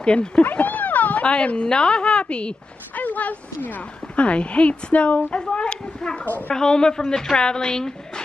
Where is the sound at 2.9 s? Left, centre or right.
Left.